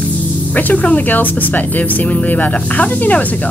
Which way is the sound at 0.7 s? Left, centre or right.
Left.